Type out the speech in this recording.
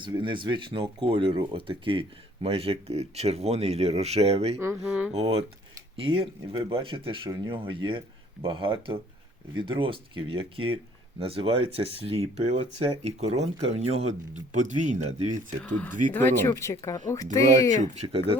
Незвичного кольору, отакий майже червоний чи рожевий. От. І ви бачите, що в нього є багато відростків, які називаються сліпи. Оце, і коронка в нього подвійна. Дивіться, тут дві Два коронки. чубчика. Ух Два ти! чубчика. Да.